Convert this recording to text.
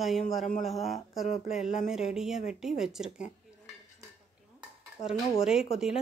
வெங்காயம், வரமிளகா, கருவேப்பிலை எல்லாமே ரெடியாக வெட்டி வச்சுருக்கேன். பாருங்கள், ஒரே கொதியில்.